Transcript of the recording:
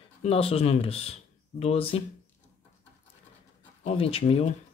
Nossos números 12, com 20 mil.